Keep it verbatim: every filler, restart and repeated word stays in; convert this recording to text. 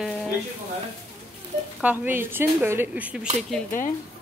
Kahve için böyle üçlü bir şekilde.